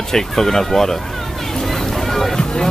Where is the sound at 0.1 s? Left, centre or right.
Centre.